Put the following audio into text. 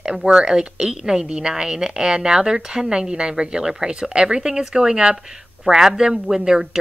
were like $8.99, and now they're $10.99 regular price. So everything is going up. Grab them when they're